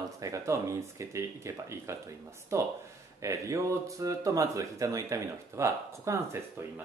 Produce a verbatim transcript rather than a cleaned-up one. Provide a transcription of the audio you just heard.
の使い方を身につけていけばいいかと言いますと、えー、腰痛とまず膝の痛みの人は股関節と言いま